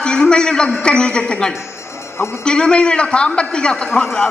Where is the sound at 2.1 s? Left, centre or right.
Left.